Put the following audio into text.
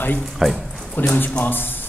はい。はい。お願いします。